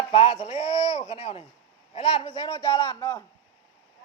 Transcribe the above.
ปลาซะแล้วคะแนนนี่ ไอ้ล้านไปไสเนาะ จ่าล้านเนาะ